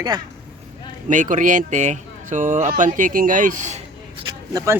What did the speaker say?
May kuryente. So, upon checking guys, napansin